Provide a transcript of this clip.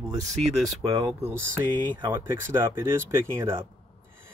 Able to see this well. We'll see how it picks it up. It is picking it up.